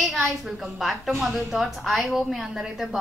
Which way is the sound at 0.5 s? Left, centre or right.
Centre.